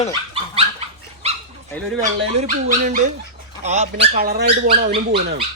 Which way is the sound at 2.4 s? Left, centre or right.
Right.